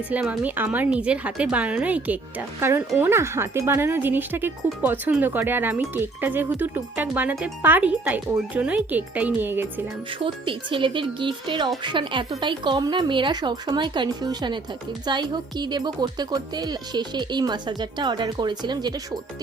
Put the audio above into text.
আমি আমার নিজের হাতে বানানো এই কেকটা, কারণ ও না হাতে বানানো জিনিসটাকে খুব পছন্দ করে, আর আমি কেকটা যেহেতু টুকটাক বানাতে পারি তাই ওর জন্য এই কেকটাই নিয়ে গেছিলাম। সত্যি ছেলেদের গিফটের অপশন এতটাই কম না, মেয়েরা সবসময় কনফিউশনে থাকে। যাই হোক, কি দেবো করতে করতে শেষে এই মাসাজারটা অর্ডার করেছিলাম, যেটা সত্যি।